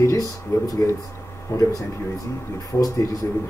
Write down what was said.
Stages, we're able to get 100% purity. With four stages, we're able